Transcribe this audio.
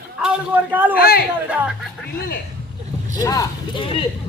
அவளுக்கு ஒரு காலு ஒரு காலுடா. இல்ல. இப்படி.